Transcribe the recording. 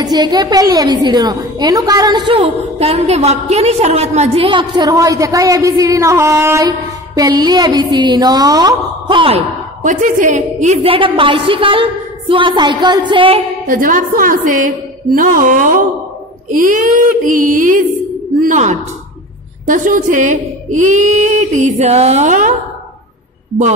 છીએ કે પહેલી એબીસીડી નો. એનું કારણ શું? કારણ કે વાક્યની શરૂઆતમાં જે અક્ષર હોય તે કઈ એબીસીડી નો હોય? પહેલી એબીસીડી નો હોય. પછી છે, "Is that a bicycle?" શું આ સાયકલ છે? તો જવાબ શું આવશે? No, it is not. તો શું છે? It is a